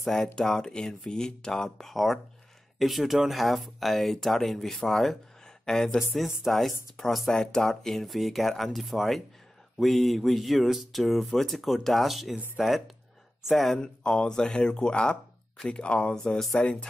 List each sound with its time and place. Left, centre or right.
0.0 s speech: centre
7.2 s speech: centre
13.7 s speech: centre